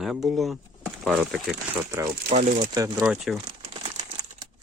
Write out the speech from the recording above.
Не було. Пару таких, що треба обпалювати дротів.